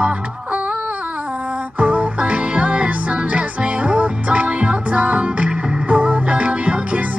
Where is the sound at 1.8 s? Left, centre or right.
Right.